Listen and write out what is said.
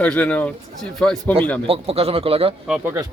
Także no, wspominamy. Pokażemy kolegę? O, pokaż.